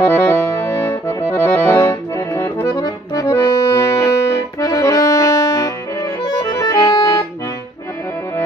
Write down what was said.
(no speech)